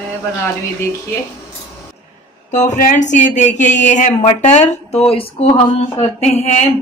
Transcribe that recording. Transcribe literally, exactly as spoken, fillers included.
मैं बना रही हूँ, देखिए। तो फ्रेंड्स ये देखिए, ये है मटर। तो इसको हम करते हैं।